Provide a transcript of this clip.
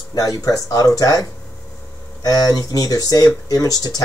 Now you press AutoTag, and you can either save image to